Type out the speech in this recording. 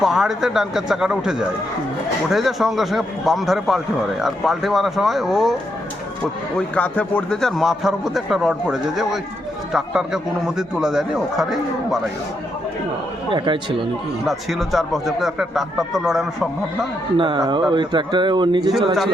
পাহাড়িতে ডানকার চাকাটা উঠে যায়, উঠে যায় সঙ্গে সঙ্গে বাম ধারে পাল্টি মারে। আর পাল্টি মারার সময় ও ওই কাঁথে পড়তে যায়, আর মাথার উপর একটা রড পড়েছে, যে ওই ট্রাক্টরকে কোনো মতেই তোলা যায়নি, ওখানেই ও মারা গেছে। একাই ছিল নাকি? না, ছিল 4-5 জন। একটা ট্রাক্টর তো লড়ানো সম্ভব না। না, ওই ট্রাক্টরে ও নিজে ছিল। চালাচ্ছিল।